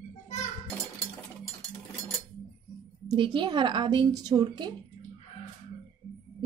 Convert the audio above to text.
देखिए हर आधे इंच छोड़ के।